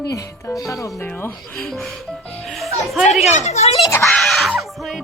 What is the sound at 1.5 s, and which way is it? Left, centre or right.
Speech, centre.